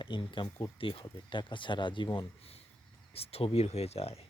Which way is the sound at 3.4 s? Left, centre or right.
Left.